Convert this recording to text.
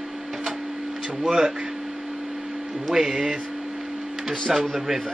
to work with the Solariver.